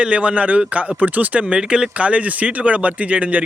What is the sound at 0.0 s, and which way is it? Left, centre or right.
Speech, right.